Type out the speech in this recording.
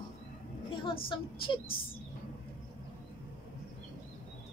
There are some chicks.